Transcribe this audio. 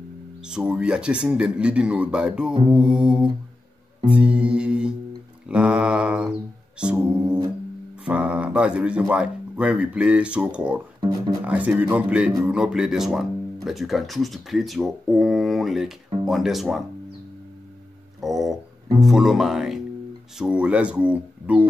So we are chasing the leading note by do, ti, la, so, fa. That's the reason why when we play Sochord, I say we will not play this one, but you can choose to create your own lick on this one, or you follow mine. So let's go. Do.